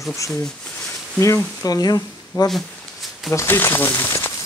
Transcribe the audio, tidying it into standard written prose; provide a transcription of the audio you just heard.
Чтоб шею. Не, вполне. Ладно. До встречи, Барби.